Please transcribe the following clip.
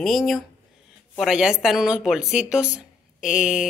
Niño. Por allá están unos bolsitos.